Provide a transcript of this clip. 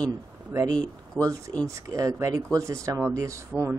Very cool system of this phone.